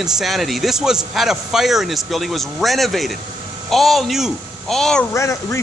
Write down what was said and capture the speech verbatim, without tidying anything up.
Insanity. This was had a fire in this building, was renovated, all new, all reno-